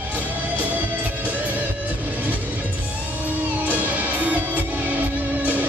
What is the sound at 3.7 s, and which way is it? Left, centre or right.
Music, right.